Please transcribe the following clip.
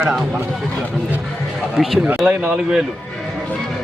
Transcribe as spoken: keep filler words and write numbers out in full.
అలాగే నాలుగు వేలు.